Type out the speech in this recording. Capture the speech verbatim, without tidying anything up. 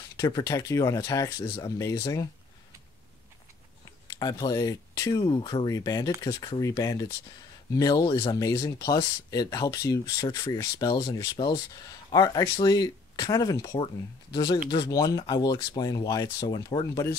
To protect you on attacks is amazing. I play two Kuribandit because Kuribandit's mill is amazing. Plus, it helps you search for your spells, and your spells are actually kind of important. There's a, there's one I will explain why it's so important, but it's